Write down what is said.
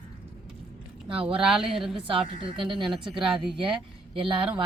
நான் ஒரு ஆளும் இருந்து சாப்பிட்டுட்டு இருக்கேன்னு நினச்சிக்கிறாதீங்க. எல்லாரும்.